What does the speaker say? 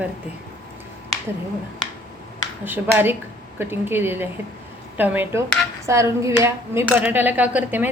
करते. तर हे बघा, असे बारीक कटिंग केलेले आहेत टोमॅटो. सारून घेऊया. मी बटाट्याला का करते माहिती?